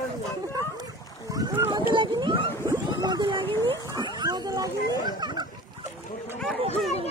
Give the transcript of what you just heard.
মজা লাগেনি? মজা লাগেনি? মজা লাগেনি?